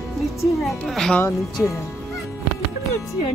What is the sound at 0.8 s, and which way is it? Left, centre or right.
Speech, centre.